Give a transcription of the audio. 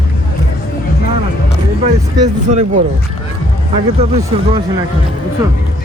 না না, এবার স্পেস দিচ্ছে অনেক বড়। আগে তো এত স্পেস দেওয়া ছিল না, বুঝছো?